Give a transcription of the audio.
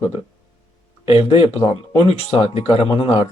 Evde yapılan 13 saatlik aramanın ardından.